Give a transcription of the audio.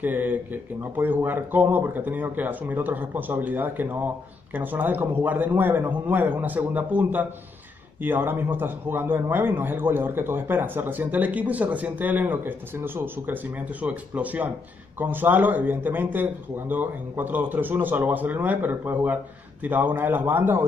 Que no ha podido jugar cómodo porque ha tenido que asumir otras responsabilidades que no son las de como jugar de 9, no es un 9, es una segunda punta. Y ahora mismo está jugando de 9 y no es el goleador que todos esperan. Se resiente el equipo y se resiente él en lo que está haciendo su crecimiento y su explosión. Gonzalo, evidentemente, jugando en un 4-2-3-1, Salo va a ser el 9, pero él puede jugar tirado a una de las bandas o